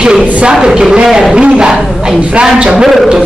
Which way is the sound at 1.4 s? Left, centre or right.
Right.